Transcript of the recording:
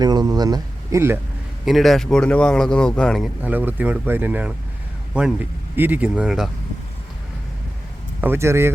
കാര്യങ്ങളൊന്നും തന്നെ ഇല്ല. ഇനി ഡാഷ്ബോർഡിന്റെ ഭാഗങ്ങളൊക്കെ നോക്കുകയാണെങ്കിൽ നല്ല വൃത്തിമെടുപ്പായിട്ട് തന്നെയാണ് വണ്ടി ഇരിക്കുന്നത് കേട്ടോ. അപ്പോൾ ചെറിയ